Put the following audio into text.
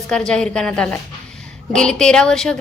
पुरस्कार जाहीर करण्यात आला आहे. गेली 13 वर्ष.